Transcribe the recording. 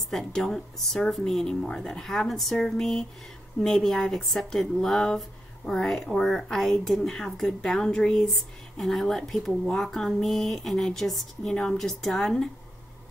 That don't serve me anymore, that haven't served me. Maybe I've accepted love, or I didn't have good boundaries and I let people walk on me, and I just, you know, I'm just done.